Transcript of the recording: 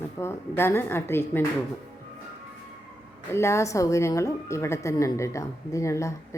അപ്പോൾ ഇതാണ് ആ ട്രീറ്റ്മെൻറ്റ് റൂം. എല്ലാ സൗകര്യങ്ങളും ഇവിടെ തന്നെ ഉണ്ട് കേട്ടോ. ഇതിനുള്ള.